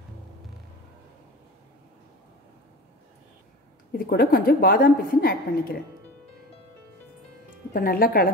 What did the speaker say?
இது கூட கொஞ்சம் பாதாம் பிசின் ஆட் பண்ணிக்கிறேன். இப்போ நல்லா கலந்து.